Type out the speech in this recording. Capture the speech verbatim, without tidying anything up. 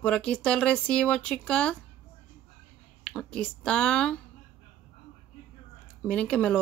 Por aquí está el recibo, chicas. Aquí está. Miren que me lo